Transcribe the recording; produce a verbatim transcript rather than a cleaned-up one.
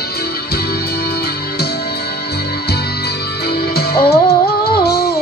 Oh.